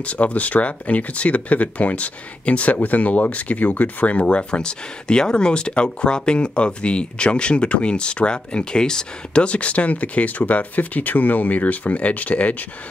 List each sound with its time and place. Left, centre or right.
0.0 s speech: left